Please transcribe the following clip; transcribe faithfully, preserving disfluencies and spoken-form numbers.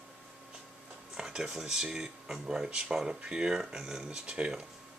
I definitely see a bright spot up here and then this tail.